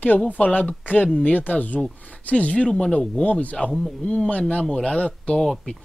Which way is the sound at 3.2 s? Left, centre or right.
Left.